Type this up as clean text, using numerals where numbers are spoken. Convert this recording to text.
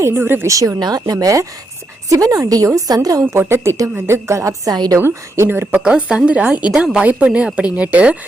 இன்னொரு விஷயம்னா நம்ம சிவனாண்டியும் சந்திராவும் போட்ட திட்டம் வந்து கொலாப்ஸ் ஆயிடும். இன்னொரு பக்கம் சந்திரா இதான் வாய்ப்புன்னு அப்படின்னுட்டு